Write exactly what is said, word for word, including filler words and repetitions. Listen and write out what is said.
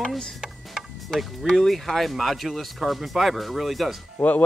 Like really high modulus carbon fiber. It really does. What, what?